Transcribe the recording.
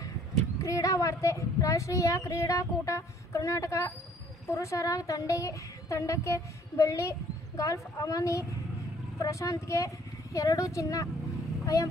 ಕ್ರೀಡಾ ವಾರ್ತೆ. ರಾಷ್ಟ್ರೀಯ ಕ್ರೀಡಾಕೂಟ ಕರ್ನಾಟಕ ಪುರುಷರ ತಂಡಕ್ಕೆ ಬೆಳ್ಳಿ, ಗಾಲ್ಫ್ ಅವನಿ ಪ್ರಶಾಂತ್ಗೆ 2 ಚಿನ್ನ.